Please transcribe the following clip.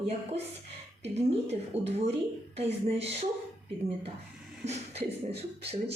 Якось підмітив у дворі та й знайшов, підмітав, та й знайшов пшеничне.